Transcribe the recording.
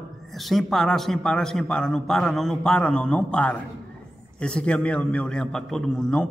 É sem parar, sem parar, sem parar. Não para não, não para não, não para. Esse aqui é o meu lema para todo mundo, não.